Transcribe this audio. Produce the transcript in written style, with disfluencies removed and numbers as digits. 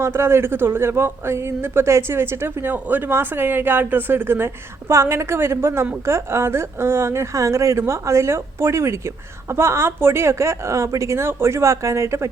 മാത്രമേ അത് എടുക്കത്തുള്ളൂ. ചിലപ്പോൾ ഇന്നിപ്പോൾ തേച്ച് വെച്ചിട്ട് പിന്നെ ഒരു മാസം കഴിഞ്ഞായിരിക്കും ആ ഡ്രസ്സ് എടുക്കുന്നത്. അപ്പോൾ അങ്ങനെയൊക്കെ വരുമ്പോൾ നമുക്ക് അത് അങ്ങനെ ഹാങ്ങർ ഇടുമ്പോൾ അതിൽ പൊടി പിടിക്കും. അപ്പോൾ ആ പൊടിയൊക്കെ പിടിക്കുന്നത് ഒഴിവാക്കാനായിട്ട് പറ്റും.